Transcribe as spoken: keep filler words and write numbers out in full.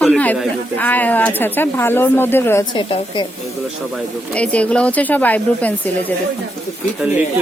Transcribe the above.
আচ্ছা আচ্ছা, ভালোর মধ্যে রয়েছে এটা। ওকে। এগুলো সব আইব্রো। এই যে এগুলো হচ্ছে সব আইব্রো পেন্সিল, এই যে দেখুন। লিকুইড।